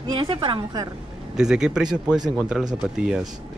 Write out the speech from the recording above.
Mira, ese para mujer. ¿Desde qué precios puedes encontrar las zapatillas?